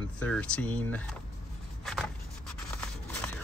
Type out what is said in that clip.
13.